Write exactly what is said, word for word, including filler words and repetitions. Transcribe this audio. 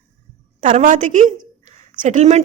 తర్వాతకి సెటిల్మెంట్.